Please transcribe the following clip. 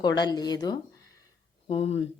కూడా లేదు.